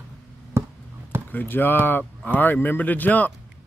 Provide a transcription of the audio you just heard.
Good job. All right, remember to jump.